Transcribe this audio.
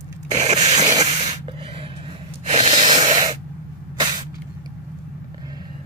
(no speech)